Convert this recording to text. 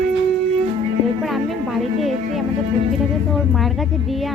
তো এরপর আমি বাড়িতে এসে আমাদের পুচকিটাকে তো ওর মায়ের কাছে দিয়ে।